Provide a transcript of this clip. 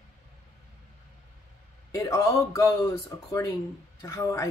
It all goes according to how I